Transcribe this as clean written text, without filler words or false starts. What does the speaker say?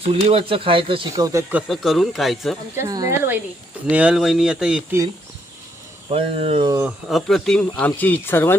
चुलीवरचं खायचं शिकवतायत, कसं करून खायचं. आमच्या स्नेहल वहिनी. स्नेहल वहिनी आता येतील, पण अप्रतिम आमची सर्वांची.